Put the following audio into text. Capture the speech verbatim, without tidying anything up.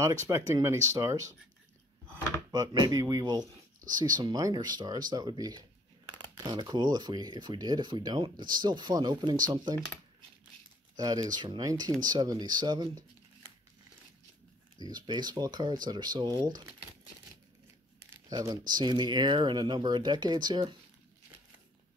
Not expecting many stars, but maybe we will see some minor stars. That would be kinda cool if we if we did. If we don't, it's still fun opening something that is from nineteen seventy-seven. These baseball cards that are so old. Haven't seen the air in a number of decades here.